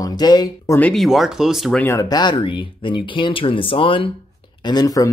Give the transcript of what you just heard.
Day, or maybe you are close to running out of battery, then you can turn this on, and then from